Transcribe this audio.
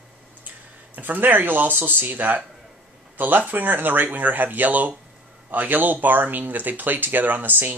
And from there, you'll also see that the left winger and the right winger have yellow bar, meaning that they play together on the same